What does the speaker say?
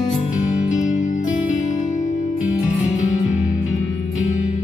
(no speech)